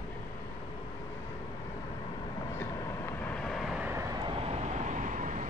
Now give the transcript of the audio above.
(no speech)